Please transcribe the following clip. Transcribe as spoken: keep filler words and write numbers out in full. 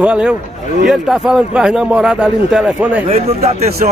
Valeu. E ele tá falando com as namoradas ali no telefone, né? Ele não dá atenção.